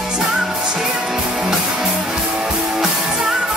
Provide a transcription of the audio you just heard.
Time.